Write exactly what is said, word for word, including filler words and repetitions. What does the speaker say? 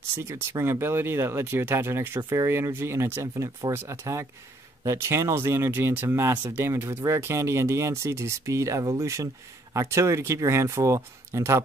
Secret Spring ability that lets you attach an extra fairy energy in its Infinite Force attack that channels the energy into massive damage with Rare Candy and Diancie to speed evolution, Octillery to keep your hand full, and Top.